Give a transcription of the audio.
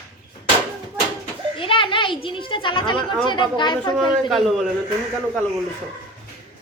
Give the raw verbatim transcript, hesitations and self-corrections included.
এরা না এই জিনিসটা চালাচালি করছে, আমার আমার বাবা এরা গায়ে কোনো সময় ফেলবে। কালো বলে না, তুমি কেন কালো বলেছো?